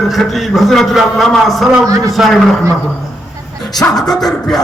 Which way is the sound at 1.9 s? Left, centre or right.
Right.